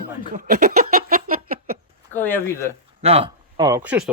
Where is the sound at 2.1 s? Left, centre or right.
Centre.